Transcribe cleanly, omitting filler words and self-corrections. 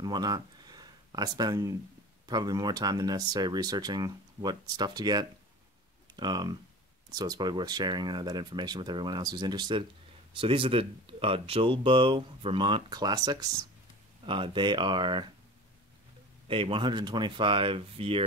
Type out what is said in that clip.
And whatnot. I spend probably more time than necessary researching what stuff to get. So it's probably worth sharing that information with everyone else who's interested. So these are the Julbo Vermont Classics. They are a 125-year